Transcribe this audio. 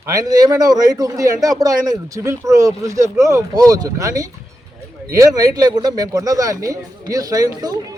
ఆయనది ఏమైనా రైట్ ఉంది అంటే అప్పుడు ఆయన సివిల్ ప్రొసీజర్లో పోవచ్చు. కానీ ఏ రైట్ లేకుండా మేము కొన్నదాన్ని ఈ ట్రైన్ టు.